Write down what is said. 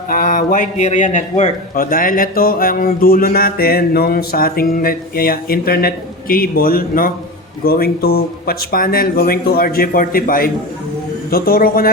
Wide area network. O, dahil ito ang dulo natin nung sa ating internet cable, no? Going to patch panel, going to RJ45. Tuturo ko na.